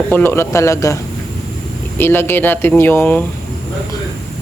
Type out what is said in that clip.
Kulo na talaga. Ilagay natin yung